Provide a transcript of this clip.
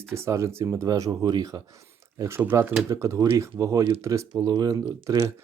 Саджанців медвежого горіха. А якщо брати, наприклад, горіх вагою 3,5, 3.